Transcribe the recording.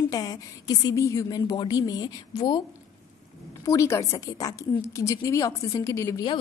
है किसी भी ह्यूमन बॉडी में वो पूरी कर सके, ताकि जितनी भी ऑक्सीजन की डिलीवरी है।